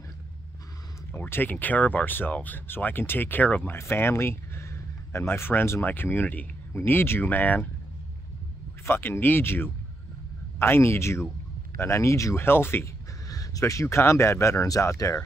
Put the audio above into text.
And we're taking care of ourselves so I can take care of my family and my friends and my community. We need you, man. We fucking need you. I need you. And I need you healthy. Especially you combat veterans out there.